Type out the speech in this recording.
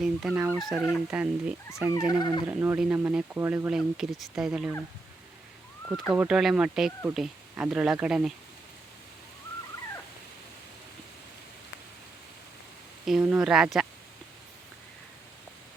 ಅಂತ ನಾವು ಸರಿ ಅಂತ ಅಂದ್ವಿ. ಸಂಜೆನೇ ಬಂದರು. ನೋಡಿ, ನಮ್ಮ ಮನೆ ಕೋಳಿಗಳು ಹೆಂಗೆ ಕಿರಿಚ್ತಾ ಇದ್ದಾಳೆ ಇವಳು. ಕೂತ್ಕೊಬಿಟ್ಟವಳೆ ಮೊಟ್ಟೆ ಇಕ್ಬಿಟ್ಟು ಅದ್ರೊಳಗಡೆನೆ. ಇವನು ರಾಜ.